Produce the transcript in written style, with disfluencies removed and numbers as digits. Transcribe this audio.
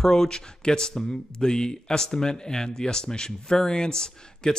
Approach, gets the estimate and the estimation variance, gets